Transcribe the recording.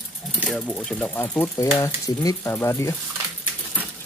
Thì bộ chuyển động Atus với 9 lít và 3 đĩa.